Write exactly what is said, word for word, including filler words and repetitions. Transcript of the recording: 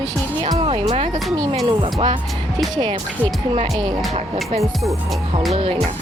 ชิที่อร่อยมากก็จะมีเมนูแบบว่าที่เชฟคิดขึ้นมาเองอะค่ะก็เป็นสูตรของเขาเลยนะ